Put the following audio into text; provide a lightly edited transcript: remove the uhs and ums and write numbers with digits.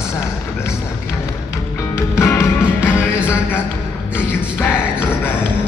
The best I can. Memories I got, they can stay to the bed.